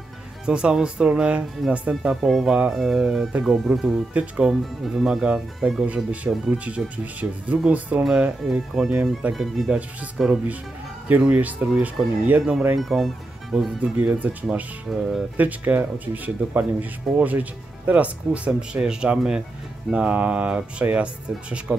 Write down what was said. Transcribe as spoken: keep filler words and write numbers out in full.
W tą samą stronę. Następna połowa tego obrotu tyczką wymaga tego, żeby się obrócić oczywiście w drugą stronę koniem. Tak jak widać, wszystko robisz, kierujesz, sterujesz koniem jedną ręką, bo w drugiej ręce trzymasz tyczkę. Oczywiście dokładnie musisz położyć. Teraz kłusem przejeżdżamy na przejazd przeszkody.